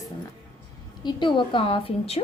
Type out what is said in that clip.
ఇటు ఒక half inch.